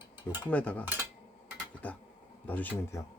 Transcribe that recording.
이 홈에다가 이렇게 딱 놔주시면 돼요.